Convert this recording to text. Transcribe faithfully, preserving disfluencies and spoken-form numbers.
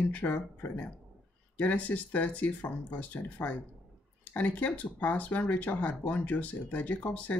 Intrapreneur. Genesis thirty from verse twenty-five. And it came to pass when Rachel had borne Joseph that Jacob said